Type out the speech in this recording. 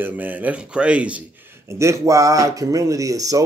Man. That's crazy. And that's why our community is so